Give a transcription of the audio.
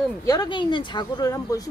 여러 개 있는 자구를 한번.